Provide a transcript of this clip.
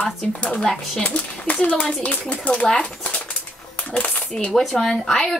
Costume collection. These are the ones that you can collect. Let's see which one. I